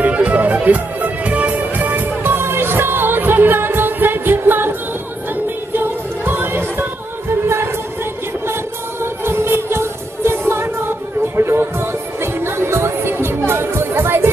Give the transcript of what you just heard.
Берите за руки. Ой, что за народ за Дед Морозом идет? Ой, что за народ за Дед Морозом идет? Дед Мороз, Идем, идем. Ты нам носик не морозь. Давай.